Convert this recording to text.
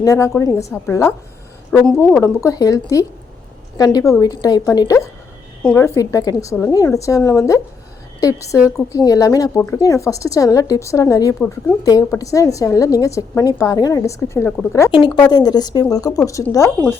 டின்னராக கூட நீங்கள் சாப்பிட்லாம். ரொம்பவும் உடம்புக்கும் ஹெல்த்தி. கண்டிப்பாக உங்கள் வீட்டில் ட்ரை பண்ணிவிட்டு உங்களோட ஃபீட்பேக் எனக்கு சொல்லுங்கள். என்னோடய சேனலில் வந்து டிப்ஸு, குக்கிங் எல்லாமே நான் போட்டிருக்கேன். என்னோடய ஃபஸ்ட்டு சேனலில் டிப்ஸ் எல்லாம் நிறைய போட்டிருக்கேன். தேவைப்பட்டுச்சுன்னா என்னோடய சேனலில் நீங்கள் செக் பண்ணி பாருங்கள். நான் டிஸ்கிரிப்ஷனில் கொடுக்குறேன். இன்றைக்கி பார்த்த இந்த ரெசிபி உங்களுக்கு பிடிச்சிருந்தா உங்கள்